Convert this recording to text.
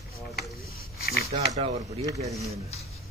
ये टाटा और पड़ी है चारी में।